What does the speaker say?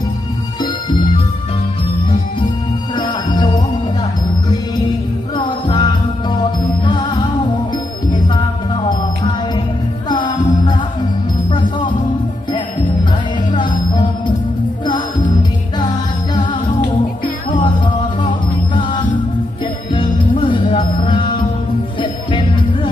ราชวงศ์จักรีรอสร้างโปรดเกล้า ให้สร้างต่อไป ตามพระ ประสงค์แห่งในพระองค์พระบิดาเจ้าพศ2371เมื่อคราวเสร็จเป็นเรื่อง